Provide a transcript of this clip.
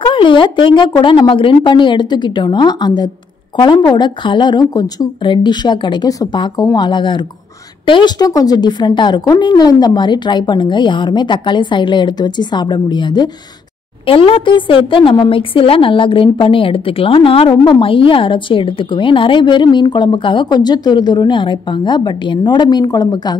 தக்காளியை தேங்காய் கூட நம்ம கிரைண்ட் பண்ணி எடுத்துக்கிட்டோன்னா அந்த குழம்போட கலரும் கொஞ்சம் ரெட்டிஷாக கிடைக்கும். ஸோ பார்க்கவும் அழகாக இருக்கும், டேஸ்ட்டும் கொஞ்சம் டிஃப்ரெண்ட்டாக இருக்கும். நீங்களும் இந்த மாதிரி ட்ரை பண்ணுங்கள். யாருமே தக்காளி சைடில் எடுத்து வச்சு சாப்பிட முடியாது. எல்லாத்தையும் சேர்த்து நம்ம மிக்சியில் நல்லா கிரைண்ட் பண்ணி எடுத்துக்கலாம். நான் ரொம்ப மைய அரைச்சி எடுத்துக்குவேன். நிறைய பேர் மீன் குழம்புக்காக கொஞ்சம் துரு துருன்னு அரைப்பாங்க. பட் என்னோட மீன் குழம்புக்காக